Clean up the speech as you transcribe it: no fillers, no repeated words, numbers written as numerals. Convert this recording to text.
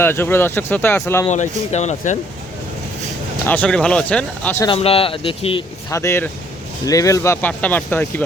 সুপ্রিয় দর্শক শ্রোতা, আসসালামু আলাইকুম। কেমন আছেন? আশা করি ভালো আছেন। আসেন আমরা দেখি ছাদের লেভেল বা পাট্টা মারতে হয় কীভাবে।